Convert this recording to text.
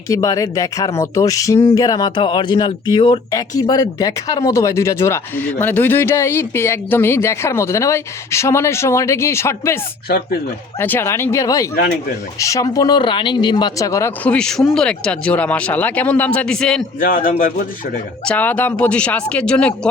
একেবারে দেখার মতো সিঙ্গেরা মাথা, অরিজিনাল পিওর, একেবারে দেখার মতো ভাই দুইটা জোড়া, মানে দুইটাই একদমই দেখার মতো, তাই না ভাই? সমানের সমান। এটা কি short piece? Short piece ভাই। আচ্ছা, রানিং বিয়ার ভাই? রানিং পেয়ার ভাই। সম্পূর্ণ রানিং ডিম বাচ্চা করা, খুবই সুন্দর একটা জোড়া মাশাআল্লাহ। কেমন দাম চাইতেছেন? যাওয়া দাম ভাই 2500 টাকা। চাওয়া দাম 2500, আজকের জন্য।